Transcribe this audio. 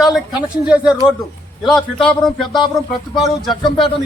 Connection చేసే road. ఇలా పిఠాపురం, పెద్దాపురం, ప్రత్తిపాడు, జగ్గంపేట.